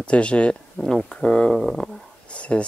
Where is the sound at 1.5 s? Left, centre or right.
Centre.